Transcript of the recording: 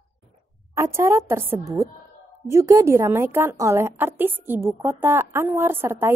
Acara tersebut juga diramaikan oleh artis ibu kota Anwar serta.